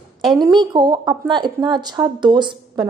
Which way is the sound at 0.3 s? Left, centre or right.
Centre.